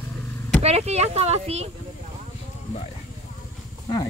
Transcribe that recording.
Pero es que ya estaba así. Vaya. Ay.